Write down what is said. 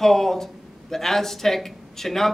Called the Aztec Chinampa.